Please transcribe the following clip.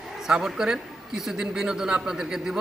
Support করেন, কিছুদিন বিনোদন আপনাদেরকে দিব।